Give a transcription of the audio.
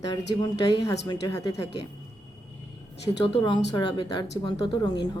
তার জীবনটাই হাজব্যান্ডের হাতে থাকে। সে যত রং ছড়াবে তার জীবন তত রঙিন হবে।